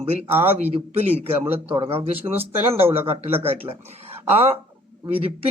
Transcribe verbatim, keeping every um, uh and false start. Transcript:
ആ വിരിപ്പിലിരിക്കുക. നമ്മൾ തുടങ്ങാൻ ഉദ്ദേശിക്കുന്ന സ്ഥലം ഉണ്ടാവില്ല, കട്ടിലൊക്കെ ആയിട്ടുള്ള ആ വിരിപ്പിൽ.